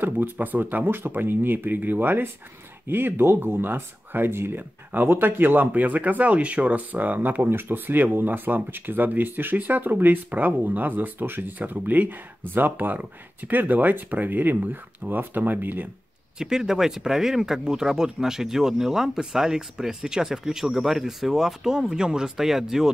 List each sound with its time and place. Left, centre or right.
0.0 s speech: right
16.3 s speech: centre